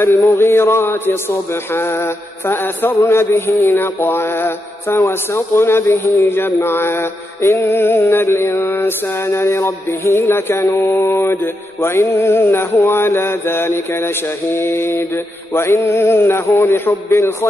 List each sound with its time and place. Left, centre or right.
0.2 s mantra: left